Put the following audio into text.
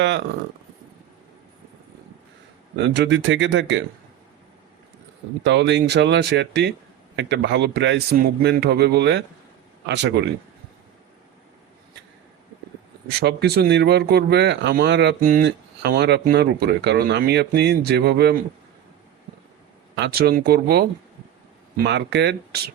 যদি থেকে থাকে, তাহলে ইনশাল্লাহ শেয়ারটি একটা ভালো প্রাইস মুভমেন্ট হবে বলে আশা করি। সব কিছু নির্ভর করবে আমার আপনার উপরে, কারণ আমি আপনি যেভাবে আচরণ করব মার্কেট।